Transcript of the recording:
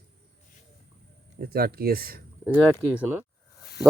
এই তো আটকে গেছে। এই যে আটকে গেছে না?